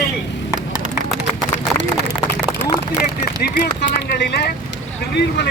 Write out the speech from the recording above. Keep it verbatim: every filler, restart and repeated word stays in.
நூத்தி எட்டு திவ்ய ஸ்தலங்களிலே திருநீர்மலை.